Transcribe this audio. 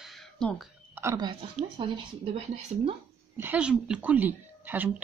Donc 4 أخماس غادي نحسب. دابا حنا حسبنا الحجم الكلي، الحجم.